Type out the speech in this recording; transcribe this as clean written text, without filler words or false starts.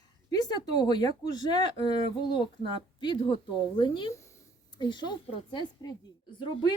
Після того, як уже волокна підготовлені, йшов процес прядіння. Зробити.